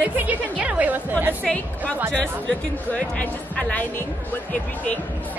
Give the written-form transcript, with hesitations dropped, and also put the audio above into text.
You can get away with it. For the sake of just looking good and just aligning with everything.